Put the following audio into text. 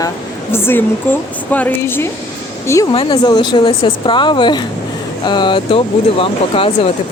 Взимку в Парижі. І в мене залишилися справи, то буду вам показувати.